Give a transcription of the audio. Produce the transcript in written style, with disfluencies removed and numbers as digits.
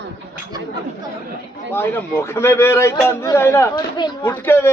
ఆయన ముఖమే వేరైతుంది, ఆయన పుట్టుకే.